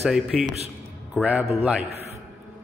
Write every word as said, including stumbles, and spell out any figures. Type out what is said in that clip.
Say peeps, grab a life.